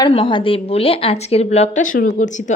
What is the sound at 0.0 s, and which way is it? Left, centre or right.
A woman's voice, left.